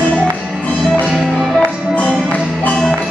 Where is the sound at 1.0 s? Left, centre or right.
Centre.